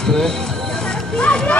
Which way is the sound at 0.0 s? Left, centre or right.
Centre.